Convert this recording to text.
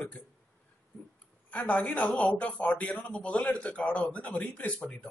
இருக்கு. And again அதுவும் out of 40. ஏன்னா நம்ம முதல்ல எடுத்த கார்டை வந்து நம்ம ரீப்ளேஸ் பண்ணிட்டோம்.